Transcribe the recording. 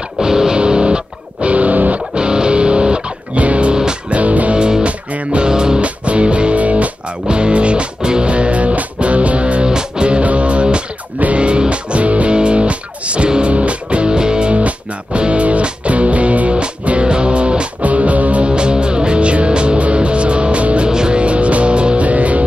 You left me and the TV. I wish you had not turned it on. Lazy me, stupid me, not pleased to be here all alone. Richard works on the trains all day.